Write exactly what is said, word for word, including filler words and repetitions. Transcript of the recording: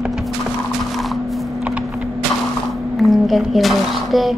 And get a little stick.